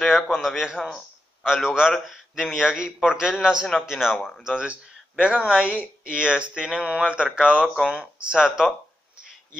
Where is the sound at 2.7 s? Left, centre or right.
Centre.